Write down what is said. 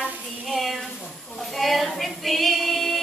At the end of everything.